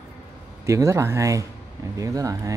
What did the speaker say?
Tiếng rất là hay, tiếng rất là hay.